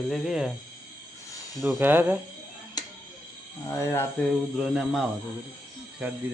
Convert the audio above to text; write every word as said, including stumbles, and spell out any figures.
રે દુખે છે. આ રાતે ઉધરો ને માવા તો શરદી.